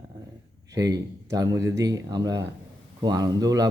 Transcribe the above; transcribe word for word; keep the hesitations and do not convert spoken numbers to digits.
সেই তার মধ্যে দিয়ে আমরা খুব আনন্দও লাভ।